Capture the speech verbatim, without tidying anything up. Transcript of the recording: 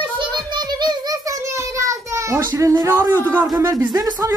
Şirinleri biz de sanıyor herhalde. O şirinleri arıyordu Gargamel. Biz de mi sanıyor?